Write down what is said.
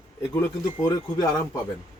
এগুলো কিন্তু পরে খুবই আরাম পাবেন।